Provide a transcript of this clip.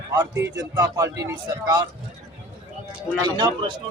ભારતીય જનતા પાર્ટીની સરકાર અહીંના પ્રશ્નો.